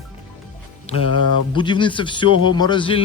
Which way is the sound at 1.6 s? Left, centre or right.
Centre.